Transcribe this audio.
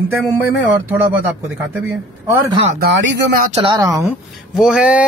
घूमते हैं मुंबई में और थोड़ा बहुत आपको दिखाते भी हैं। और हाँ, गाड़ी जो मैं आज चला रहा हूँ वो है